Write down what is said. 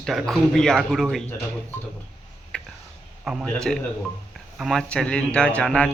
খুবই আগ্রহী। আমার চ্যানেলটা জানার।